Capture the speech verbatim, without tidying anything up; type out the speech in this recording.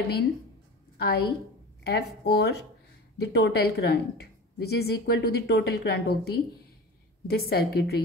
Mean I F or the total current, which is equal to the total current of the this circuitry.